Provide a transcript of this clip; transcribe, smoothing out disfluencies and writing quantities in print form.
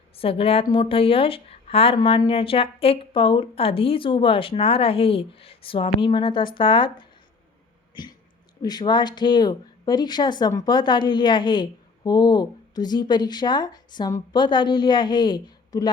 सगळ्यात मोठं यश हार मानण्याच्या एक पाऊल आधीच उभं असणार आहे. स्वामी म्हणत असतात, विश्वास ठेव, परीक्षा संपत आलेली आहे. हो, तुझी परीक्षा संपत आलेली आहे. तुला.